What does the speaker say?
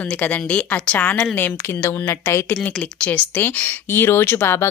ఉంది కదండి, ఆ ఛానల్ నేమ్ కింద ఉన్న టైటిల్ని క్లిక్ చేస్తే ఈరోజు బాబా.